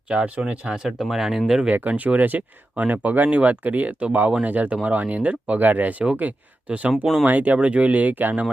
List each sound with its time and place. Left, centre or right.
0.1 s speech: right; by 1.6 s centre
1.7 s speech: right
6.9 s speech: centre
7.3 s speech: right